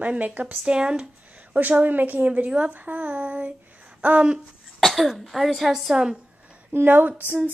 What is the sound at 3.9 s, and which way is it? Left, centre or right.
Speech, right.